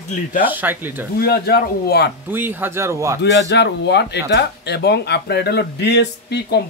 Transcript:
Litre, 60 litre, 2000 watt, 2000 watt, 2000 watt এটা। এবং আপনার এটা হলো ডিএসপি।